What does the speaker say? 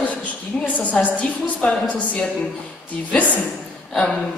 Gestiegen ist. Das heißt, die Fußballinteressierten, die wissen,